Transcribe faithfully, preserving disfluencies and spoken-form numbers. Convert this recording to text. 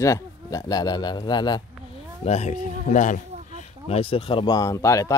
لا لا لا لا لا لا لا لا لا لا، لا يصير خربان. طالع طالع.